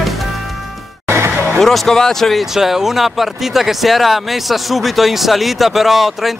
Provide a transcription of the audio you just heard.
Uros Kovacevic, una partita che si era messa subito in salita, però 30